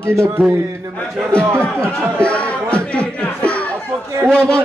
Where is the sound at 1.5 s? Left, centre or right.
Centre.